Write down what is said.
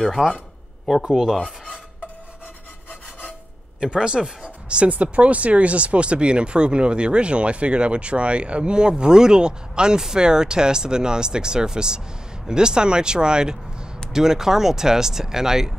Hot or cooled off. Impressive. Since the Pro Series is supposed to be an improvement over the original, I figured I would try a more brutal, unfair test of the nonstick surface. And this time I tried doing a caramel test, and I